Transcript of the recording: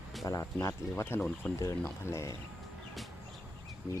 ตลาดนัดหรือว่าถนนคนเดินหนองพะแล มี